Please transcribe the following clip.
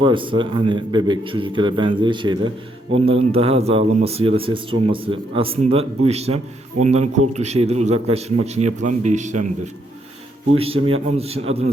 Varsa hani bebek, çocuk ya da benzeri şeyler, onların daha az ağlaması ya da sessiz olması, aslında bu işlem onların korktuğu şeyleri uzaklaştırmak için yapılan bir işlemdir. Bu işlemi yapmamız için adınızı